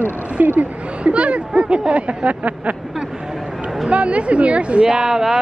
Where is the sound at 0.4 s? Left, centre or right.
Right.